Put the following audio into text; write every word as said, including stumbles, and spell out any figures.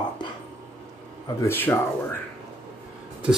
Of the shower. To